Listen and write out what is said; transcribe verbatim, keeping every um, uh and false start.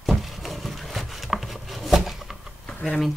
Veramente.